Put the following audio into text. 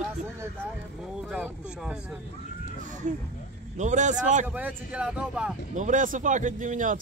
Nu dau cu 6. Nu vrea să fac. Băieții de la Doba. Nu vrea să facă dimineața.